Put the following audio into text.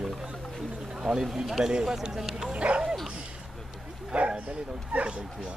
Enlève-lui le balai. Ah, elle a un balai dans le cul, ta belle queue. Hein.